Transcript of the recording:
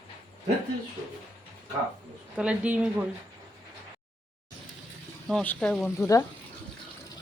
তাহলে ডিমই করি। নমস্কার বন্ধুরা।